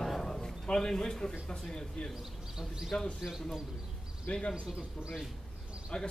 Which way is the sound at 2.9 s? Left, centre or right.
Left.